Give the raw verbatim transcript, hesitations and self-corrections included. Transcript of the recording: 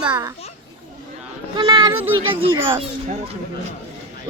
এখানে আরো দুইটা জিরাফ।